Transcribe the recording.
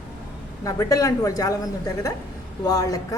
నా బిడ్డలు లాంటి వాళ్ళు చాలామంది ఉంటారు కదా, వాళ్ళ.